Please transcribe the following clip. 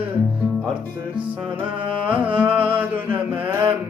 Artık sana dönemem.